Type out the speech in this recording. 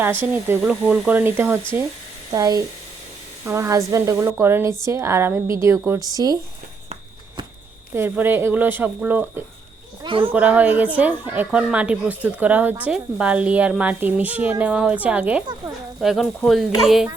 আসেনি, তো এগুলো হোল করে নিতে হচ্ছে, তাই আমার হাজব্যান্ড এগুলো করে নিচ্ছে আর আমি ভিডিও করছি। তো এরপরে এগুলো সবগুলো হোল করা হয়ে গেছে। এখন মাটি প্রস্তুত করা হচ্ছে, বালি আর মাটি মিশিয়ে নেওয়া হয়েছে আগে। তো এখন খোল দিয়ে।